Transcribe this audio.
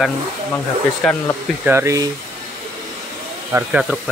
Akan menghabiskan lebih dari harga truk.